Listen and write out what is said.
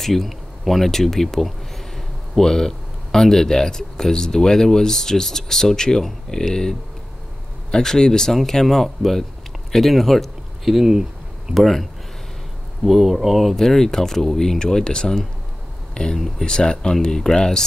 Few, one or two people were under that because the weather was just so chill. Actually, the sun came out, but it didn't hurt. It didn't burn. We were all very comfortable. We enjoyed the sun, and we sat on the grass.